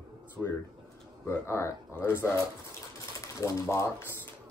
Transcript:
It's weird. But all right, well, there's that one box.